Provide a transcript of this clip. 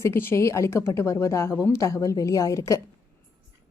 சிகிச்சை அளிக்கப்பட்டு வருவதாகவும் தகவல் வெளியாயிருக்கு.